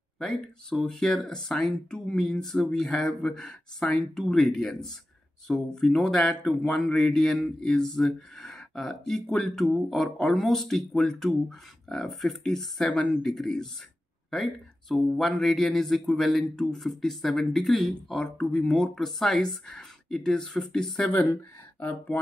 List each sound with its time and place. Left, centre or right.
0.2 s speech: centre
21.4 s speech: left